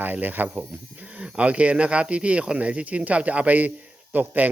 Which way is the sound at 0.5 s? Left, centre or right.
Right.